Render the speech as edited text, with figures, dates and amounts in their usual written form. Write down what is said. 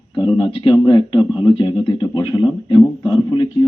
কারণ আজকে আমরা একটা ভালো জায়গাতে এটা বসালাম এবং তার ফলে কি